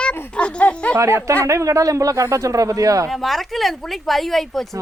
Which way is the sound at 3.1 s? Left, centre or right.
Centre.